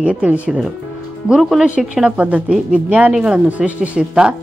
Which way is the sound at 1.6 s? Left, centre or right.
Right.